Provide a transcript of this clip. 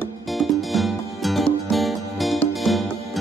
(no speech)